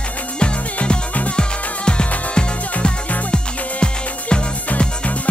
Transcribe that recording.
Nothing on my mind, your body's swaying closer to